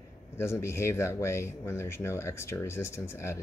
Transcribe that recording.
It doesn't behave that way when there's no extra resistance added.